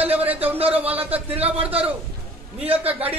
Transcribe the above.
ఎవరైతే ఉన్నారో వాళ్ళంతా తిరగబడతారు. మీ యొక్క గడి.